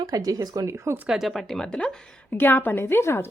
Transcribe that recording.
Cut చేసేసుకోండి. Hooks కాజా పట్టి మధ్యలో గ్యాప్ అనేది రాదు.